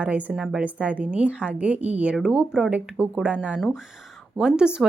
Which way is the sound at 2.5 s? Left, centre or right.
Centre.